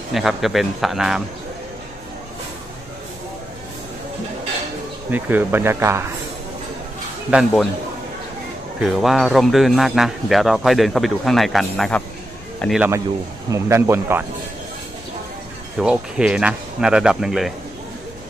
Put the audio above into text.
นี่ครับจะเป็นสระน้ำ นี่คือบรรยากาศ ด้านบน ถือว่าร่มรื่นมากนะเดี๋ยวเราค่อยเดินเข้าไปดูข้างในกันนะครับ อันนี้เรามาอยู่มุมด้านบนก่อน ถือว่าโอเคนะในระดับหนึ่งเลย